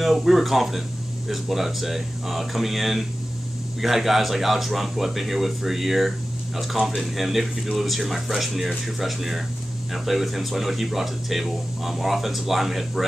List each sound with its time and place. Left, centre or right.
0.0 s speech: centre